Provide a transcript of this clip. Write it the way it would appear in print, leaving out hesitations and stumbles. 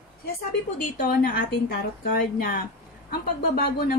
Sinasabi po dito ng ating tarot card na ang pagbabago ng